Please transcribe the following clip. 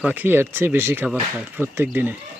পাখি এর চেয়ে বেশি খাবার খায় প্রত্যেক দিনে।